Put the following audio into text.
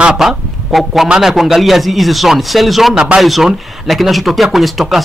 Hapa kwa maana ya kuangalia hizi zone, sell zone na buy zone, na kinachotokea kwenye stochastic.